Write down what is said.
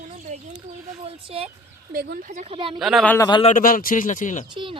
কোনো বেগুন তুলবে বলছে, বেগুন ভাজা খাবে। আমি না না, ভালো না, ভালো না, ওটা ভালো, ছিড়িস না, ছিড়িস না। ছি।